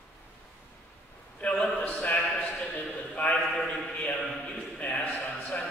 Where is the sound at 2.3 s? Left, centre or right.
Centre.